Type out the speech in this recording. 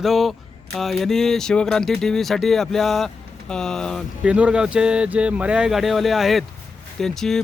जाधव यांनी शिवक्रांती टीव्हीसाठी आपल्या पेनूर गावचे जे मर्याय गाडेवाले आहेत त्यांची.